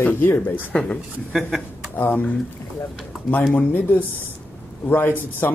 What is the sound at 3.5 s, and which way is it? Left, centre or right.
Speech, left.